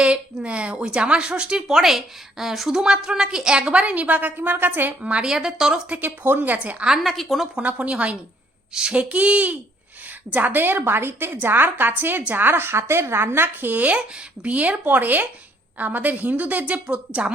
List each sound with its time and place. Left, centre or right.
0.0 s a woman's voice: right
4.4 s a woman's voice: right
5.0 s speech: right
5.3 s a woman's voice: centre
6.0 s a woman's voice: right
7.0 s a woman's voice: centre
7.5 s a woman's voice: right
10.3 s a woman's voice: right